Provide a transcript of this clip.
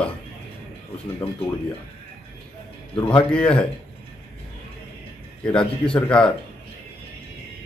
उसने दम तोड़ दिया। दुर्भाग्य यह है कि राज्य की सरकार।